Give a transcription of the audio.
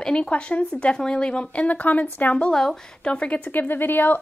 Any questions, definitely leave them in the comments down below. Don't forget to give the video